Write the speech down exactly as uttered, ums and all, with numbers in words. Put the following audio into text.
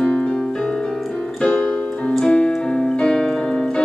(no speech)